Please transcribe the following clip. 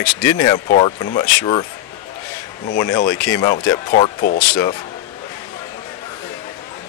Didn't have park, but I'm not sure. I don't know when the hell they came out with that park pole stuff.